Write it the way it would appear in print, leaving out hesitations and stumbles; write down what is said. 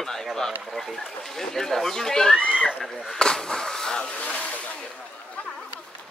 얼굴로 떨어졌어.